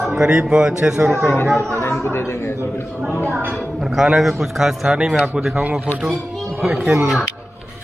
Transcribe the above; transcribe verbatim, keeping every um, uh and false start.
करीब छः सौ रुपये हो गया। इनको दे देंगे। और खाना का कुछ खास था नहीं, मैं आपको दिखाऊंगा फ़ोटो, लेकिन।